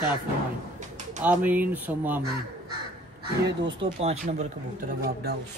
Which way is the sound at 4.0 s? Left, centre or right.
Right.